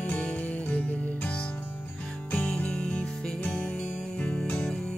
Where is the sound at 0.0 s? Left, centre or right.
Left.